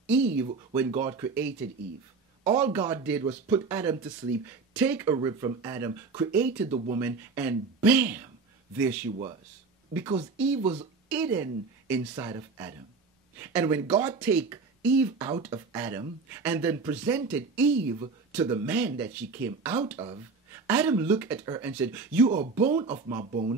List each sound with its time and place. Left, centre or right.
0.0 s speech: centre
11.1 s speech: centre
18.3 s speech: centre